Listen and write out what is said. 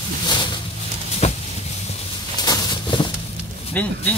恁。